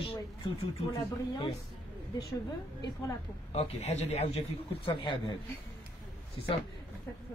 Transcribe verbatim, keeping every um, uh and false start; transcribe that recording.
Oui. Tout, tout, tout. Pour la brillance des cheveux et pour la peau. OK, الحاجة اللي عاوجه فيك كل تصلحيها بهذا، c'est ça.